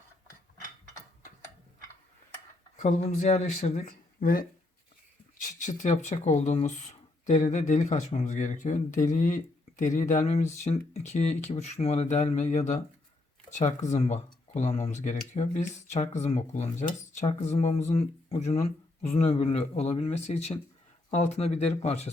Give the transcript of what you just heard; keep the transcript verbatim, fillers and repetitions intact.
Kalıbımızı yerleştirdik ve çıt çıt yapacak olduğumuz deride delik açmamız gerekiyor. Deliği, deriyi delmemiz için iki iki buçuk numara delme ya da çarklı zımba kullanmamız gerekiyor. Biz çarklı zımba kullanacağız. Çarklı zımbamızın ucunun uzun ömürlü olabilmesi için altına bir deri parçası